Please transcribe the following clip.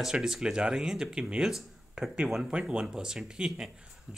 Studies के लिए जा रही हैं, जबकि मेल्स 31.1% ही हैं।